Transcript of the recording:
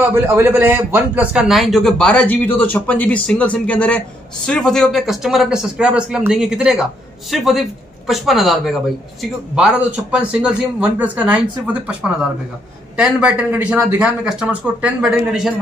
Available है one plus का 9 जो कि 12 GB 256 GB single SIM के अंदर है। सिर्फ और सिर्फ अपने कस्टमर, अपने सब्सक्राइबर्स के लिए हम देंगे कितने का? सिर्फ और सिर्फ 55,000 रुपए का भाई। 12 256 single SIM one plus का 9 सिर्फ और सिर्फ 55,000 रुपए का। 10 बाय 10 कंडीशन आप दिखाएं अपने कस्टमर्स को, 10 बाय 10 कंडीशन।